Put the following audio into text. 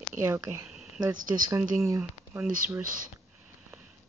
Yeah, okay. Let's just continue on this verse.